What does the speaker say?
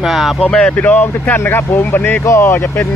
พ่อแม่พี่น้องทุกท่านนะครับผมวันนี้ก็จะเป็น